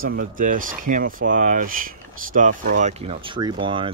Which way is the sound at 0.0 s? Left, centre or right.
Right.